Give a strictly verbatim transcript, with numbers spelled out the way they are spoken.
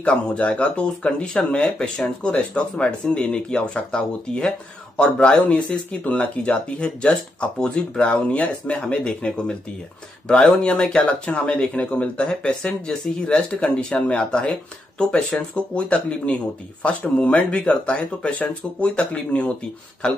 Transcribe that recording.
कम हो जाएगा, तो उस कंडीशन में पेशेंट्स को रेस्टॉक्स मेडिसिन देने की आवश्यकता होती है। और ब्रायोनिया की तुलना की जाती है, just opposite bryonia इसमें हमें देखने को मिलती है। ब्रायोनिया में क्या लक्षण हमें देखने को मिलता है, पेशेंट जैसे ही रेस्ट कंडीशन में आता है तो पेशेंट्स को कोई तकलीफ नहीं होती, फर्स्ट मूवमेंट भी करता है तो पेशेंट्स को कोई तकलीफ नहीं होती, हल्का।